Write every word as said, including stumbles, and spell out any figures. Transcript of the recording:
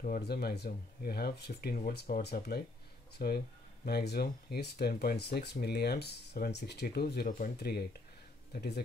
Towards the maximum. You have fifteen volts power supply, so maximum is ten point six milliamps, seven sixty-two, zero point three eight. That is the